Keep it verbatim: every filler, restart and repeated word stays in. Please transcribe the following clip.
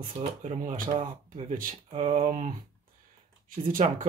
Să rămână așa pe veci. Um, și ziceam că